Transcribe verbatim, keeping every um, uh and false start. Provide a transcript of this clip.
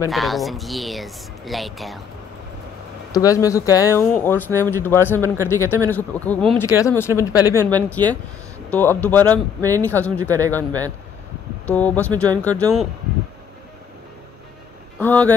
Ban करेगा वो। Thousand years later. तो गाइस मैं उसको कह आया हूँ और उसने मुझे दोबारा से अनबैन कर दिया। कहते हैं मैंने उसको, वो मुझे कह रहा था मैं उसने मुझे पहले भी अनबैन किया है, तो अब दोबारा मैंने नहीं ख्याल से मुझे करेगा अनबैन। तो बस मैं ज्वाइन कर जाऊँ। हाँ।